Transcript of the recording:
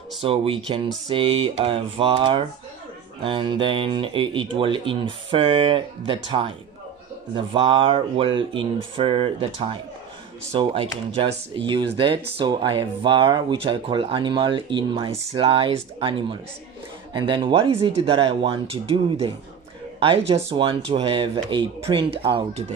So we can say var, and then it will infer the type. The var will infer the type. So I can just use that. So I have var, which I call animal, in my sliced animals. And then what is it that I want to do there? I just want to have a print out there.